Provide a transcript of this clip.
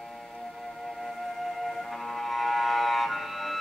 (no speech)